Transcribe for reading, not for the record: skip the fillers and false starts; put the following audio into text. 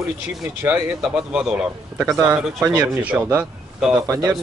Лечебный чай это по 2 доллара. Это когда понервничал, да? Да, когда понервничал.